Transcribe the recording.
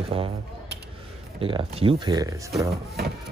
They got a few pairs, bro.